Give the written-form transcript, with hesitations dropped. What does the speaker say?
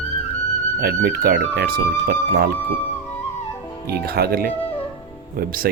Admit card 2024 ಈಗಾಗಲೇ website.